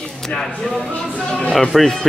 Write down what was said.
I'm pretty